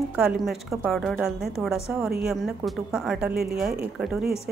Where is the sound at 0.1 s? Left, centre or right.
Centre.